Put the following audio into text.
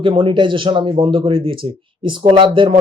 Monetization আমি বন্ধ করে দিয়েছি। স্কলারদের।